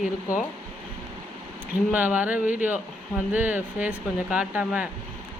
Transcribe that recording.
இருக்கும். இனிமே வர வீடியோ வந்து ஃபேஸ் கொஞ்சம் காட்டாமல்.